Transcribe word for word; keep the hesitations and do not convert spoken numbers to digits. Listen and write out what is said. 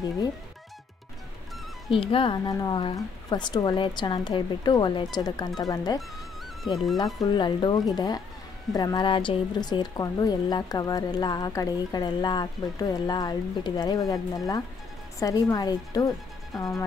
ಈಗ ನಾನು ಫಸ್ಟು ಒಲೆ ಹಚ್ಚೋಣ ಅಂತ ಹೇಳಿಬಿಟ್ಟು ಒಲೆ ಹಚ್ಚೋದಕ್ಕಂತ ಬಂದೆ. ಎಲ್ಲ ಫುಲ್ ಅಲ್ಡೋಗಿದೆ. ಭ್ರಮರಾಜ ಇಬ್ಬರು ಸೇರಿಕೊಂಡು ಎಲ್ಲ ಕವರ್ ಎಲ್ಲ ಆ ಕಡೆ ಈ ಕಡೆ ಎಲ್ಲ ಹಾಕ್ಬಿಟ್ಟು ಎಲ್ಲ ಅಳ್ಬಿಟ್ಟಿದ್ದಾರೆ. ಇವಾಗ ಅದನ್ನೆಲ್ಲ ಸರಿ ಮಾಡಿಟ್ಟು.